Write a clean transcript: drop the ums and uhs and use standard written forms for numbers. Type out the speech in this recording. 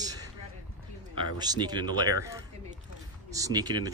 All right, we're sneaking in the lair. Sneaking in the